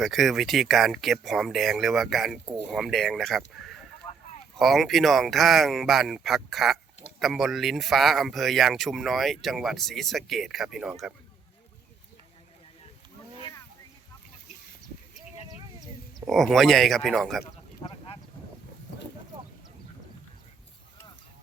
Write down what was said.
ก็คือวิธีการเก็บหอมแดงหรือว่าการกู้หอมแดงนะครับ ของพี่น้องทางบ้านผักขะตำบลลิ้นฟ้าอำเภอยางชุมน้อย จังหวัดศรีสะเกษครับพี่น้องครับ โอ้หัวใหญ่ครับพี่น้องครับ